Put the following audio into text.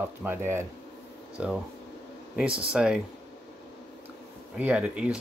Off to my dad. So, needless to say, he had it easily.